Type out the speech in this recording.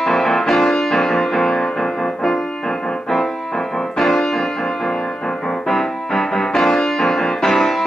(no speech)